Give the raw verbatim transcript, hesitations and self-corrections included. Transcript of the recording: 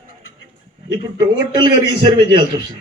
ఇప్పుడు టోటల్గా రీసర్వే చేయాల్సి వస్తుంది.